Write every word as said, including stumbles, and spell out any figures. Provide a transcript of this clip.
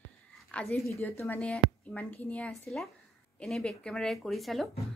আজিৰ ভিডিঅ'টো মানে ইমানখিনিয়ে আছিলে, এনেই বেক কেমেৰাই কৰি চালোঁ।